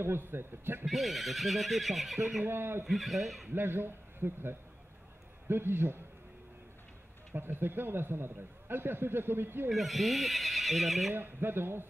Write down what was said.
07, Jack Bond, présenté par Benoît Ducret, l'agent secret de Dijon. Pas très secret, on a son adresse. Alberto Giacometti, on le retrouve, et la mère Vadance.